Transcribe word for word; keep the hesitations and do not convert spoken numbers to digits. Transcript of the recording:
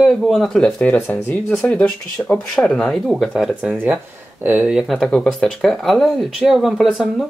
To by było na tyle w tej recenzji. W zasadzie dość obszerna i długa ta recenzja, jak na taką kosteczkę, ale czy ja wam polecam? No.